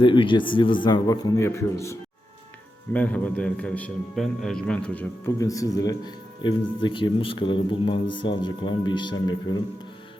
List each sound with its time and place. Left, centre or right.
0.0 s a man's voice: centre